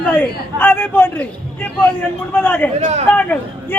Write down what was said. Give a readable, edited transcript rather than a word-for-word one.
அதே போன்று இப்போது என் முன்பதாக தாங்கள்.